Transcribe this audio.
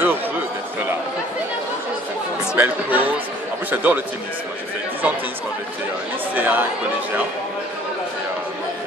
Heureux d'être là. C'est une belle cause. En plus, j'adore le tennis. Moi, j'ai fait 10 ans de tennis quand j'étais lycéen et collégien. Et,